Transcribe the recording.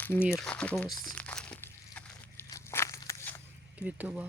Мір роз квітував.